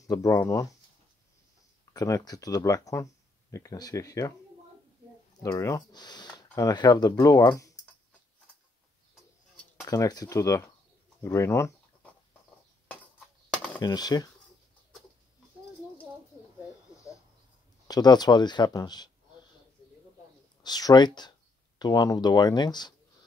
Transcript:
The brown one connected to the black one. You can see here. There we go. And I have the blue one connected to the green one. Can you see? So that's what it happens. Straight to one of the windings.